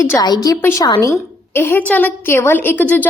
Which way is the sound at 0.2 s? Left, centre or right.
Left.